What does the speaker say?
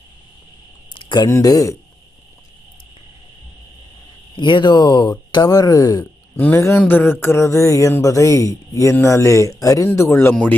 கண்டு ஏதோ தவறு நிகழ்ந்திருக்கிறது என்பதை என்னாலே அறிந்து கொள்ள முடியும்.